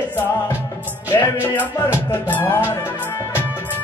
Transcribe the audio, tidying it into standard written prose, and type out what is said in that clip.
सा, देवे अमृत धार।